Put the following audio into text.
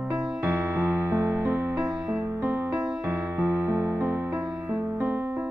(no speech)